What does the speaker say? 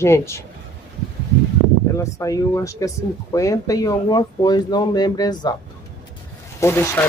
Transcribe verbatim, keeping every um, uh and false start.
Gente, ela saiu, acho que é cinquenta e alguma coisa, não lembro exato. Vou deixar.